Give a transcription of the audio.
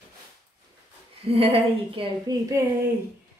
There you go, baby.